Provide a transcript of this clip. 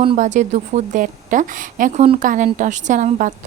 বাজে দুপুর 1:30, এখন কারেন্ট আসছে আর আমি।